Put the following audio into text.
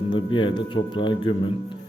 Bir yerde toprağa gömün.